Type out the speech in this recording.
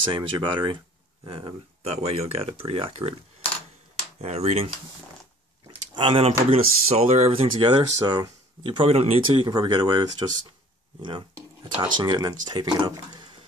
Same as your battery. That way you'll get a pretty accurate reading. And then I'm probably going to solder everything together, so you probably don't need to. You can probably get away with just, you know, attaching it and then taping it up.